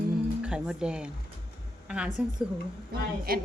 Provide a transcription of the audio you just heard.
ไข่มดแดง อาหารชั้นสูง